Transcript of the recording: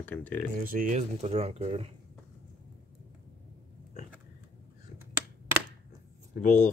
Did it. Yes, he isn't a drunkard. Bull.